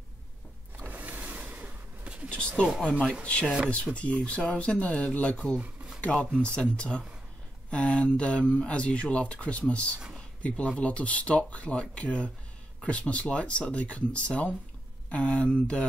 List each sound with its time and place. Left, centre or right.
0.8 s vehicle: centre
2.2 s a sound: centre
3.3 s speech: centre
6.1 s speech: centre
6.4 s speech: centre